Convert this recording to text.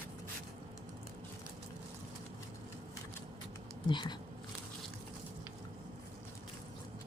นี่ค่ะ